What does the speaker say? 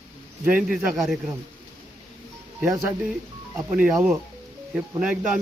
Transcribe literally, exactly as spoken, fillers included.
जयंतीचा कार्यक्रम यासाठी आपण यावं हे पुन्हा एकदा.